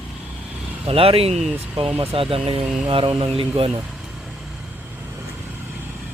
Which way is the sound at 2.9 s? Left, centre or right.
Right.